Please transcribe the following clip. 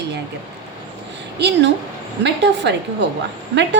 ಆಗಿರುತ್ತೆ. ಇನ್ನು ಮೆಟಫರಿಗೆ ಹೋಗುವ.